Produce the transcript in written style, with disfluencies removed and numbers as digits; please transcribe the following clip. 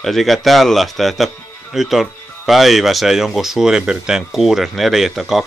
Eli tällaista, että nyt on päivä se jonkun suurin piirtein 6.4.